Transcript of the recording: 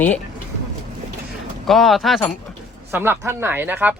นี้ ก็ถ้า สำหรับท่านไหนนะครับ